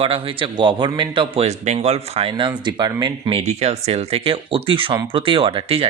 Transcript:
করা হয়েছে Government of West Bengal Finance Department Medical Cell থেকে। অতি সম্প্রতি এই অর্ডারটি জারি।